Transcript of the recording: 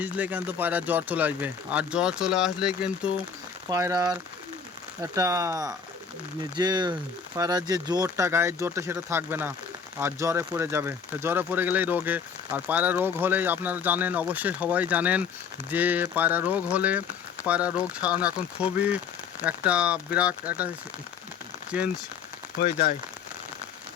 ভিজলে কিন্তু পায়রার জ্বর চলে আসবে। আর জ্বর চলে আসলে কিন্তু পায়রার একটা যে পায়রার যে জোরটা, গায়ের জোরটা সেটা থাকবে না, আর জ্বরে পড়ে যাবে। তো জ্বরে পড়ে গেলেই রোগে। আর পায়রা রোগ হলেই আপনারা জানেন, অবশ্যই সবাই জানেন যে পায়রা রোগ হলে পায়রা রোগ সারানো এখন খুবই একটা বিরাট একটা চেঞ্জ হয়ে যায়।